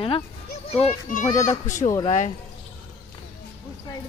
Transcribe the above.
है ना, तो बहुत ज़्यादा खुशी हो रहा है।